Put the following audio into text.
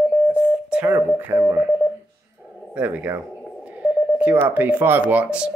Terrible camera. There we go. QRP 5 watts.